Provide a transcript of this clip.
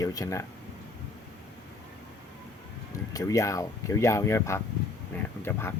ยวชนะ เขียวยาว เขียวยาวเนี่ยพักนะมันจะพัก